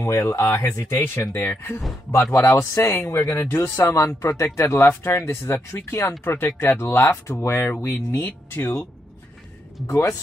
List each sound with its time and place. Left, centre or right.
0.0 s speech: left
3.3 s speech: left
9.8 s speech: left